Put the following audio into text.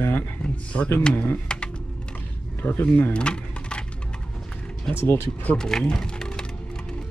That, darker than that, darker than that. That's a little too purpley.